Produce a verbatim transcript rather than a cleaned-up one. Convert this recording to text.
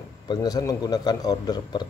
Penyelesaian menggunakan order per.